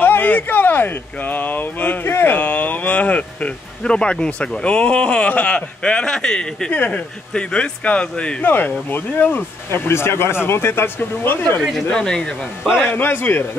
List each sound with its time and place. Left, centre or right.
0.0 s speech: left; by 6.7 s centre
6.7 s speech: left
8.5 s speech: left
11.9 s speech: centre
12.6 s a man's voice: centre
12.9 s speech: left